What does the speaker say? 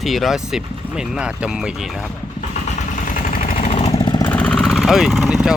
T110ไม่น่าจะมีนะครับ เฮ้ยอันนี้เจ้า